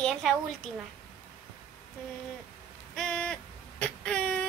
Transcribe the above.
Es la última.